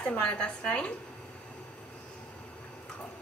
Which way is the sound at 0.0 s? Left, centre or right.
Left.